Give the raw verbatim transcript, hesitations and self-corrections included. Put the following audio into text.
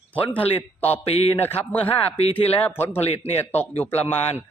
ผลผลิตต่อปีนะครับ เมื่อ ห้า ปีที่แล้วผลผลิตเนี่ยตกอยู่ประมาณ